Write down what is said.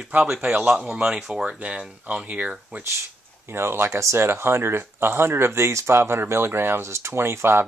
You'd probably pay a lot more money for it than on here, which, you know, like I said, 100 of these 500 milligrams is $25.